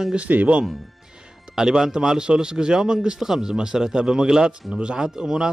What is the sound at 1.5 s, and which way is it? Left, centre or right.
A man's voice, centre.